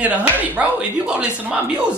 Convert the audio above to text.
Hit 100, bro. If you go listen to my music.